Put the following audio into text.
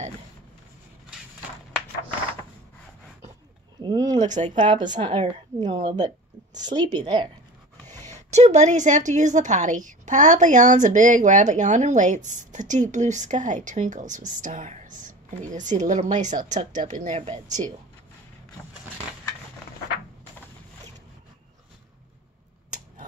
Looks like Papa's a little bit sleepy there. Two bunnies have to use the potty. Papa yawns a big rabbit yawn and waits. The deep blue sky twinkles with stars. And you can see the little mice all tucked up in their bed, too.